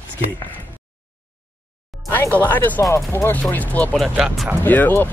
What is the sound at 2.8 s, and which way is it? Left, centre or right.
Speech, left.